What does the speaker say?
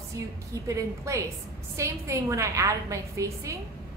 You keep it in place. Same thing when I added my facing.